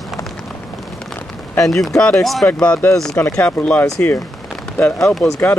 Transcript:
And you've got to expect Valdez is going to capitalize here. That elbow's got to